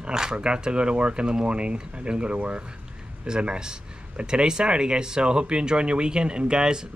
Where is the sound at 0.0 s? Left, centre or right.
Right.